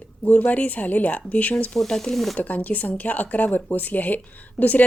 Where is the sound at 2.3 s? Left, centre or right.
Left.